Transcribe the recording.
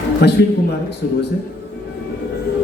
Ashwin Kumar Survase.